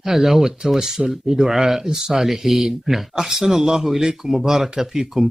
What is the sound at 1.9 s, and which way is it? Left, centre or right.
Speech, right.